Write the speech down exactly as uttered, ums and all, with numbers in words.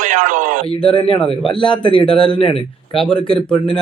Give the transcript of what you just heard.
ഇടർ തന്നെയാണത്, വല്ലാത്തൊരു ഇടറൽ തന്നെയാണ്. ഖബറിക്കൊരു പെണ്ണിനെ.